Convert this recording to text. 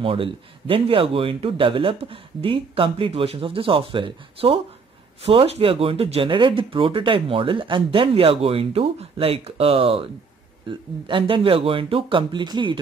Model. Then we are going to develop the complete versions of the software. So first we are going to generate the prototype model, and then we are going to completely